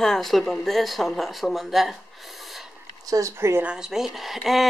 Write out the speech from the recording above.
I sleep on this, sometimes I sleep on that. So it's a pretty nice bed.